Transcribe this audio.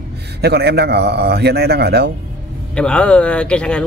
Thế còn em đang ở hiện nay đang ở đâu? Em ở cây xăng.